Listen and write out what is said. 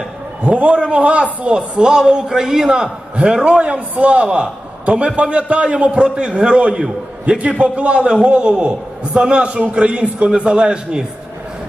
Говоримо гасло "Слава Україна! Героям слава!", то ми пам'ятаємо про тих героїв, які поклали голову за нашу українську незалежність.